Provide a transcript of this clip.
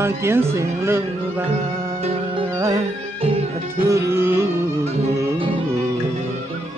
ကင်းစင်လို့ပါအထူး။